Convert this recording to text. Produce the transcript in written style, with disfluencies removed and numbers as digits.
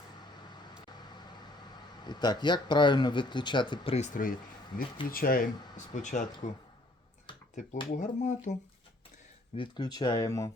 І так, як правильно відключати пристрої? Відключаємо спочатку теплову гармату, відключаємо.